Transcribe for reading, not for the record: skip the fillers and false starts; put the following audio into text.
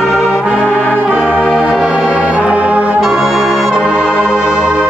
(no speech)